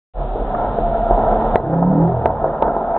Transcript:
(no speech)